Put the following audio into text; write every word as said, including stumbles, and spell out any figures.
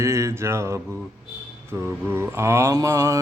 যাব, তবু আমার।